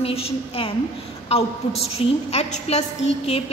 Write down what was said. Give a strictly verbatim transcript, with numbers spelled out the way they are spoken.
M output stream, H plus E K.